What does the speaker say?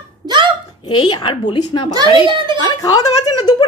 যাও। এই আর বলিস না বাবারে, আমি খাওয়াতে পারছি না দুপুর।